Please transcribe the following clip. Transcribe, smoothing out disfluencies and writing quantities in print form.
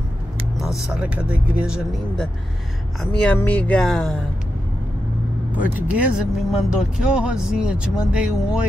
Nossa, olha cada igreja linda. A minha amiga portuguesa me mandou aqui: ô Rosinha, te mandei um oi.